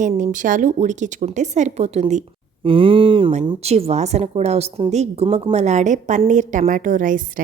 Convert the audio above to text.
నిమిషాలు ఉడికించుకుంటే సరిపోతుంది. మంచి వాసన కూడా వస్తుంది. గుమగుమలాడే పన్నీర్ టమాటో రైస్.